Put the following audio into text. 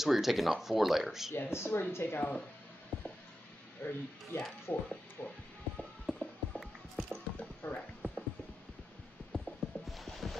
Where you're taking out 4 layers. Yeah, this is where you take out, or you, yeah, four. Correct.